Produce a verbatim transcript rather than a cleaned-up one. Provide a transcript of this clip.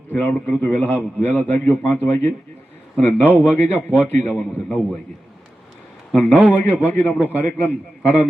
આપણે કર્યું તો વહેલા વહેલા જાગજો પાંચ વાગે અને નવ વાગે જ્યાં પહોંચી જવાનું છે નવ વાગે. અને નવ વાગે ભાગીને આપણો કાર્યક્રમ સાડા.